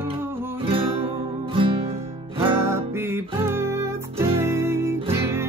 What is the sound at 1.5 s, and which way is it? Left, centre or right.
Music, centre.